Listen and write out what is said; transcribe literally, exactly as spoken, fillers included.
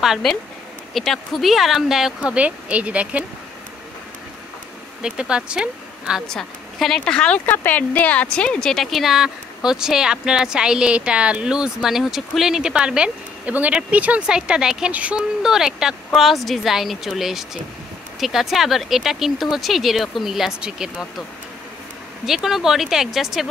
পারবেন, এটা খুবই আরামদায়ক হবে। এই যে দেখেন, দেখতে পাচ্ছেন? আচ্ছা, এখানে একটা হালকা প্যাড দেয়া আছে, যেটা কিনা হচ্ছে আপনারা চাইলে এটা লুজ মানে হচ্ছে খুলে নিতে পারবেন। এবং এটার পিছন সাইডটা দেখেন, সুন্দর একটা ক্রস ডিজাইনে চলে এসছে, ঠিক আছে। আবার এটা কিন্তু হচ্ছে যেরকম ইলাস্ট্রিকের মতো, যে কোনো বডিতে অ্যাডজাস্টেবল।